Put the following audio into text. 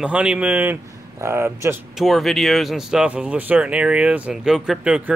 The honeymoon, just tour videos and stuff of certain areas, and GoCrypto.